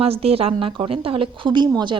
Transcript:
মাছ দিয়ে রান্না করেন তাহলে খুবই মজা।